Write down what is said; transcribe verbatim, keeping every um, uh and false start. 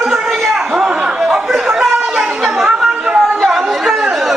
சொல்றீங்க? அப்படி சொல்லாதீங்க. நீங்க மாமான்னு சொல்லாதீங்க, அங்கிள்.